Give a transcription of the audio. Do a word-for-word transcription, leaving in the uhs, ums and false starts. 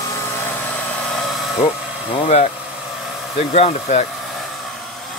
Oh, going back. Then ground effect.